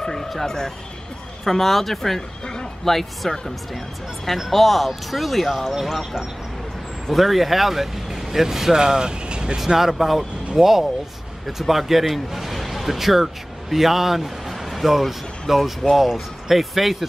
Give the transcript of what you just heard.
For each other from all different life circumstances. And all, truly all, are welcome. Well, there you have it. It's not about walls. It's about getting the church beyond those walls. Hey, faith is